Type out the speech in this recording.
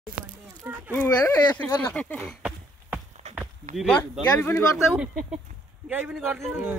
ऊ हेर, यसो गर्न। ग्याबी पनि गर्छ, ऊ ग्याबी पनि गर्दैन।